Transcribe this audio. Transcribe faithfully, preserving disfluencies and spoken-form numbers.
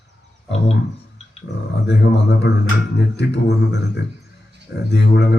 അപ്പം അദ്ദേഹം വന്നപ്പോഴുണ്ട് ഞെട്ടിപ്പോകുന്ന തരത്തിൽ ദേവികുളങ്ങര.